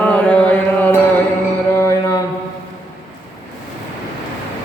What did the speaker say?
Narayana Narayana Narayana.